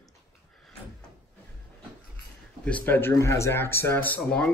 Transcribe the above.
This bedroom has access along